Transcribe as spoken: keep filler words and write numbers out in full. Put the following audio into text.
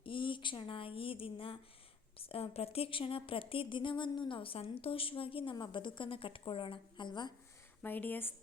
ಈ ಕ್ಷಣ, ಈ ದಿನ, ಪ್ರತಿ ಕ್ಷಣ, ಪ್ರತಿ ದಿನವನ್ನು ನಾವು ಸಂತೋಷವಾಗಿ ನಮ್ಮ ಬದುಕನ್ನು ಕಟ್ಕೊಳ್ಳೋಣ ಅಲ್ವಾ, ಮೈ ಡಿಯರ್ಸ್?